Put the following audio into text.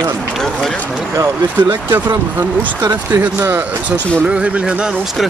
Hann. Já, viltu leggja fram, hann óskar eftir hérna, sá sem á lögheimili hérna, hann óskar.